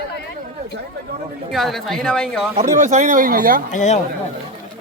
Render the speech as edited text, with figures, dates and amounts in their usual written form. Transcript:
அப்படியே போய் சைனை வைங்க ஐயா. ஐயா.